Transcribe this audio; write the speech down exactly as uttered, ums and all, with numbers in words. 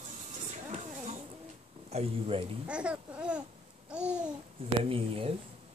Are you ready? Does that mean yes?